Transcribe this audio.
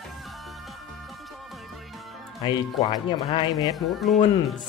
Hay quá anh em, 2 mét mốt luôn.